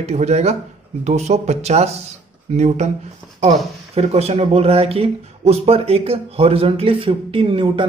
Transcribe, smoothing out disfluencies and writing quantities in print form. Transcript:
हो जाएगा 250 न्यूटन। और फिर क्वेश्चन में बोल रहा है कि उस पर एक हॉरिजॉन्टली 15 न्यूटन।